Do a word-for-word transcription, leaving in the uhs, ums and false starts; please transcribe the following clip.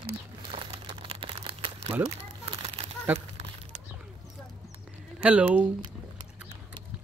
বলো। হ্যালো।